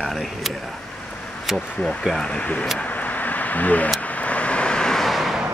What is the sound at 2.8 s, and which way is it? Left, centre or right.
Vehicle, left.